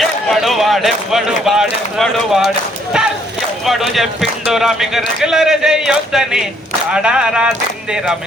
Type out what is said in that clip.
ఎవ్వడు వాడెవ్వడు వాడెవ్వడు వాడు ఎవ్వడు చెప్పిండు మీకు రెగ్యులర్ చెయ్యొద్దని ఆడా రాసింది.